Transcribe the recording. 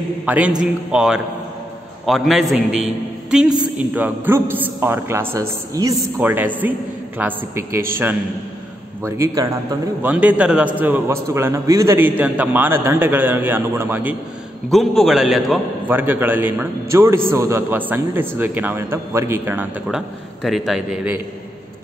Arranging or organizing the things into a groups or classes is called as the classification. ವರ್ಗೀಕರಣ ಅಂತಂದರೆ ಒಂದೇ ಥರದ ವಸ್ತುಗಳನ್ನು ವಿವಿಧ ರೀತಿಯಂಥ ಮಾನದಂಡಗಳಿಗೆ ಅನುಗುಣವಾಗಿ ಗುಂಪುಗಳಲ್ಲಿ ಅಥವಾ ವರ್ಗಗಳಲ್ಲಿ ಏನು ಮಾಡೋದು, ಜೋಡಿಸುವುದು ಅಥವಾ ಸಂಘಟಿಸುವುದಕ್ಕೆ ನಾವೇನಂತ ವರ್ಗೀಕರಣ ಅಂತ ಕೂಡ ಕರಿತಾ ಇದ್ದೇವೆ.